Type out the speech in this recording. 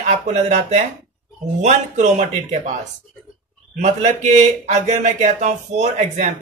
आपको नजर आता है 1 क्रोमेटिड के पास। मतलब कि अगर मैं कहता हूं फॉर